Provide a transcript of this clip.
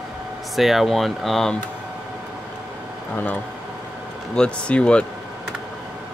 Say I want, I don't know, let's see what.